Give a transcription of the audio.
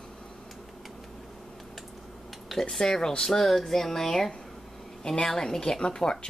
Put several slugs in there. And now let me get my pork.